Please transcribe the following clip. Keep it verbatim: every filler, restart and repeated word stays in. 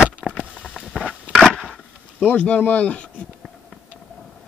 Тоже нормально.